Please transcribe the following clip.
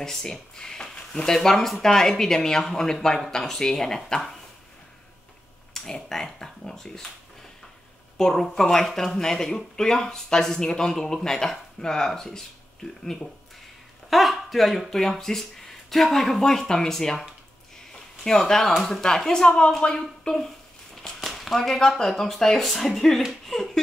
Vissiin. Mutta varmasti tämä epidemia on nyt vaikuttanut siihen, että on siis porukka vaihtanut näitä juttuja. Tai siis niinku, että on tullut näitä siis niinku, työjuttuja, siis työpaikan vaihtamisia. Joo, täällä on sitten tää kesävauva juttu. Mä oikein katsoin, että onko tää jossain tyyli.